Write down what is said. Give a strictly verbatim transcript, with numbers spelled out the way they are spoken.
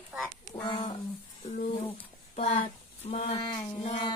Walu pat mana.